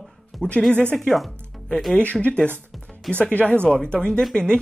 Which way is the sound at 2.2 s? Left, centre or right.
Left.